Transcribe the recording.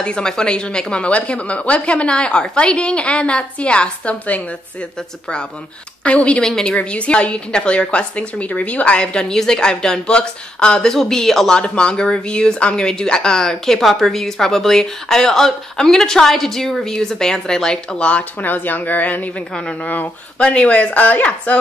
These on my phone. I usually make them on my webcam, but my webcam and I are fighting, and that's, yeah, something that's a problem. I will be doing many reviews here. You can definitely request things for me to review. I've done music, I've done books. This will be a lot of manga reviews. I'm going to do K-pop reviews probably. I'm going to try to do reviews of bands that I liked a lot when I was younger and even kind of now. But anyways, yeah, so.